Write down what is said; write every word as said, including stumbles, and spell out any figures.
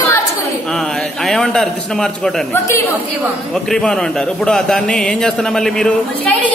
ఆ, ఏమంటారు దిశను మార్చుకోవటాన్ని? వక్రీభవనం అంటారు. ఇప్పుడు దాన్ని ఏం చేస్తున్నా మళ్ళీ మీరు?